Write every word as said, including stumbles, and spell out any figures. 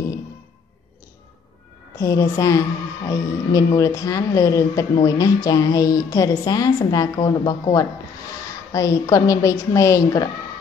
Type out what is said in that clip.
ថេរ៉េសា ហើយមានមូលដ្ឋានលើរឿងពិតមួយណាចា។ ហើយថេរ៉េសាសម្រាប់កូនរបស់គាត់ ហើយគាត់មានវ័យក្មេងគាត់។